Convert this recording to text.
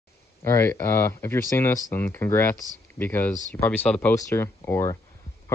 Alright, if you're seeing this, then congrats, because you probably saw the poster or